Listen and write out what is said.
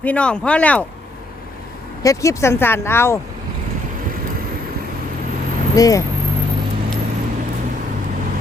พี่น้องพอแล้ว เฮ็ดคลิปสั้นๆเอา นี่